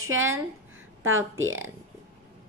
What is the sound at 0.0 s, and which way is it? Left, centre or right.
A woman's voice, right.